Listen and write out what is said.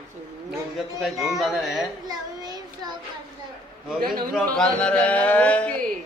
उद्या तू काय घेऊन जाणार आहे? नवीन फ्रॉक घालणार. नवीन फ्रॉक घालणार आहे. ओके.